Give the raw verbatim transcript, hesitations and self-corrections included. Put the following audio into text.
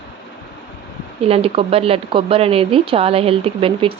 ఇలాంటి కొబ్బరి లడ్డు, కొబ్బరి అనేది చాలా హెల్త్కి బెనిఫిట్స్.